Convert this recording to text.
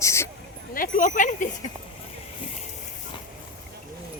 नाही, टोप आहे ना त्याच्यात.